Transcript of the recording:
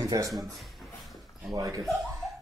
Investment. I like it.